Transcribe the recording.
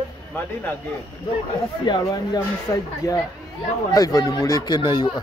Madina genda. Asi alwanira musajja. Ivan muleke nayo.